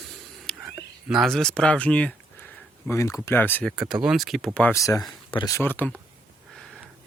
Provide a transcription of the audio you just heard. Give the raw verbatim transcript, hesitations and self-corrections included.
Назви справжньої, бо він куплявся як каталонський, попався пересортом.